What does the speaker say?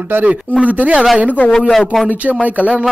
சொல்லிட்டாரு. உங்களுக்கு தெரியாதா எனக்கும் ஓவியாவுக்கும் நிச்சயமாய் கல்யாணம்.